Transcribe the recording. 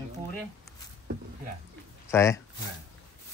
ปูเด้ ใส่